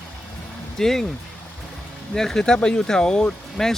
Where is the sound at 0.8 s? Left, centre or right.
Centre.